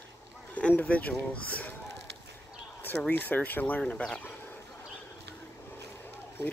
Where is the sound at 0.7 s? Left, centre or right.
Left.